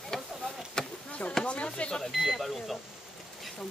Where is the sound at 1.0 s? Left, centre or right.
Left.